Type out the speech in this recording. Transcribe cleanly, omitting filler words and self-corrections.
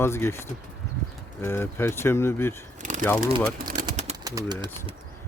Vazgeçtim. Perçemli bir yavru var. Dur.